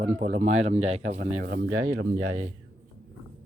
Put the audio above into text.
วนผลไม้ลำไยครับวันนี้ลำไยลำไย